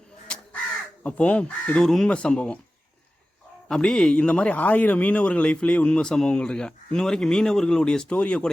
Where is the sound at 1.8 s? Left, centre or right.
Centre.